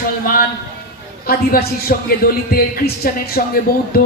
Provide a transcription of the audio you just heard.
মুসলমান, আদিবাসীর সঙ্গে দলিতের, খ্রিস্টানের সঙ্গে বৌদ্ধ।